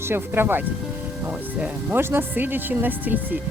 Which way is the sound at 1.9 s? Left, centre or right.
Right.